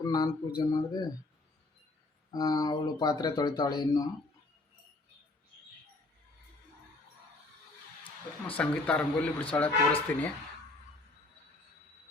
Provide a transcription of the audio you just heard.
ನಾನು ಪೂಜೆ ಮಾಡಿದೆ. ಅವಳು ಪಾತ್ರೆ ತೊಳಿತಾಳೆ ಇನ್ನು. ಸಂಗೀತ ರಂಗೋಲಿ ಬಿಡಿಸಾಳೆ, ತೋರಿಸ್ತೀನಿ.